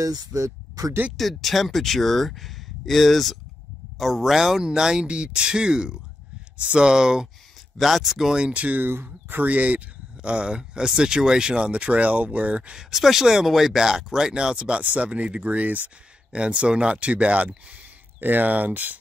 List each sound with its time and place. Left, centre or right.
1.1 s speech: centre
7.7 s speech: centre
8.4 s speech: right
8.8 s speech: right
12.7 s speech: centre; by 14.8 s right
14.8 s speech: right
15.2 s speech: right
16.3 s speech: right
18.2 s speech: right